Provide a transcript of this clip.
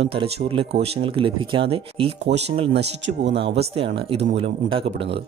തലച്ചോറിലെ കോശങ്ങൾക്ക് ലഭിക്കാതെ ഈ കോശങ്ങൾ നശിച്ചു പോകുന്ന അവസ്ഥയാണ് ഇതുമൂലം ഉണ്ടാക്കപ്പെടുന്നത്.